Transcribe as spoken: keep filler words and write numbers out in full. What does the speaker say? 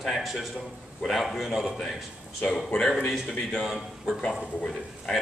Tax system, without doing other things. So whatever needs to be done, we're comfortable with it. I had